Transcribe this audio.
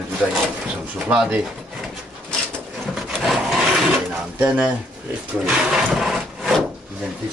Tutaj są szuflady. Tutaj na antenę. Wszystko jest identycznie.